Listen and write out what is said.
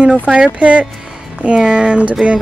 Fire pit, and we're gonna